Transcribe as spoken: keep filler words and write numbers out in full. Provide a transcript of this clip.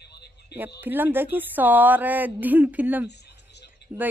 या फिल्म देखी सारे दिन फिल्म।